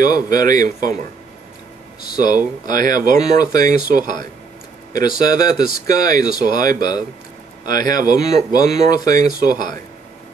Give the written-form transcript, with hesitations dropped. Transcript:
Very informal. So, I have one more thing so high. It is said that the sky is so high, but I have one more thing so high.